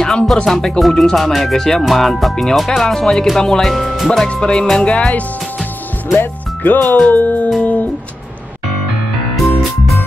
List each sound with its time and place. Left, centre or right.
0.0 s music: centre
4.3 s music: centre
6.1 s speech: left
7.1 s music: left